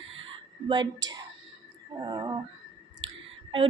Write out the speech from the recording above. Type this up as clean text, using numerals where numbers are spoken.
But I would.